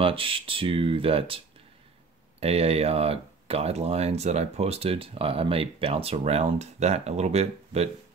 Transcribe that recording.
Much to that AAR guidelines that I posted. I may bounce around that a little bit, but